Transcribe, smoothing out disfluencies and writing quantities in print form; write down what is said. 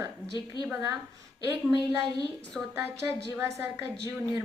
जे की बघा, एक महिला ही स्वतःच्या जीवासारखा जीव निर्माण.